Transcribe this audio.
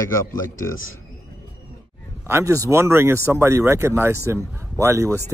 Up like this. I'm just wondering if somebody recognized him while he was